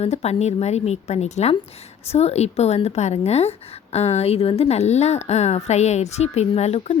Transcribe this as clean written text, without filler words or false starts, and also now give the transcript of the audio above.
வந்து பன்னீர் மாதிரி மேக் பண்ணிக்கலாம். ஸோ இப்போ வந்து பாருங்கள், இது வந்து நல்லா ஃப்ரை ஆயிடுச்சு. இப்போ இந்த அளவுக்கு.